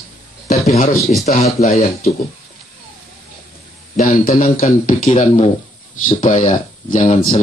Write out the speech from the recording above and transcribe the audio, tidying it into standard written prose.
Tapi harus istirahatlah yang cukup. Dan tenangkan pikiranmu supaya jangan selalu.